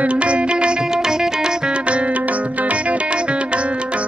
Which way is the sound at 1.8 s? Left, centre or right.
Right.